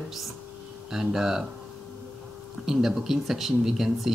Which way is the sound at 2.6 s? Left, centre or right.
Centre.